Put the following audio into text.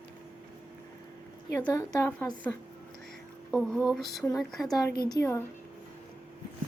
Ya da daha fazla. Oho, sona kadar gidiyor.